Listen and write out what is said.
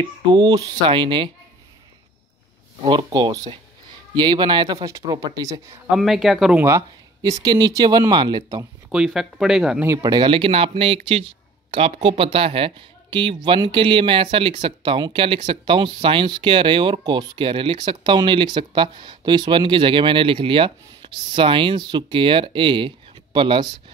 2 sign ए और cos A, यही बनाया था फर्स्ट प्रॉपर्टी से। अब मैं क्या करूँगा, इसके नीचे 1 मान लेता हूँ, कोई इफेक्ट पड़ेगा? नहीं पड़ेगा। लेकिन आपने एक चीज़ आपको पता है कि 1 के लिए मैं ऐसा लिख सकता हूँ, क्या लिख सकता हूँ, साइन स्क्वायर ए और कॉस स्क्वायर ए लिख सकता हूँ, नहीं लिख सकता? तो इस 1 की जगह मैंने लिख लिया sine square A plus.